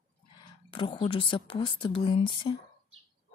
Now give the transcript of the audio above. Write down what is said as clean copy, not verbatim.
Проходжуся по стеблинці.